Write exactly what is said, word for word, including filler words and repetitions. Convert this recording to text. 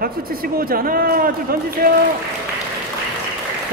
박수 치시고, 자, 하나, 둘, 던지세요.